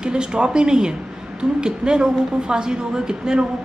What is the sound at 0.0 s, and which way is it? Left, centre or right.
A woman's voice, right.